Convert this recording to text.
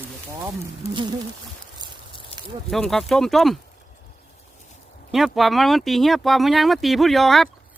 ชมครับชมชม เฮียปอมมันตีเฮียปอมมันยังมาตีผู้เดียวครับ